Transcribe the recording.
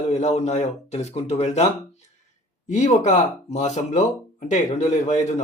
ఎలా ఉన్నాయో తెలుసుకుంటూ వెళ్దాం. ఈ ఒక మాసంలో అంటే 2025.